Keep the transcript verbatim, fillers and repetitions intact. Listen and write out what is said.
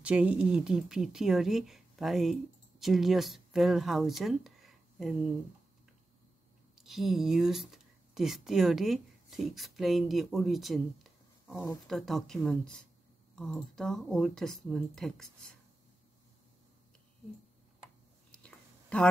J E D P theory by Julius Wellhausen, and he used this theory to explain the origin of the documents of the Old Testament texts.